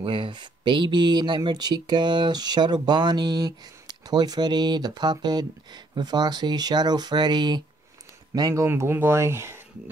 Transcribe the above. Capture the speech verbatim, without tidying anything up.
With Baby, Nightmare Chica, Shadow Bonnie, Toy Freddy, the Puppet, with Foxy, Shadow Freddy, Mangle and Boom Boy.